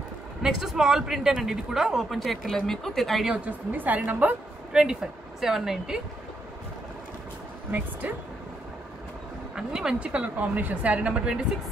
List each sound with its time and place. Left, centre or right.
0.4 s speech: centre
3.3 s a woman's voice: centre
5.4 s speech: centre
9.6 s a woman's voice: centre